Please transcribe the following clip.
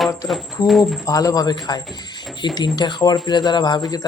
তারা খুব ভালোভাবে খায়। এই তিনটা খাবার পেলে তারা ভাবে যে।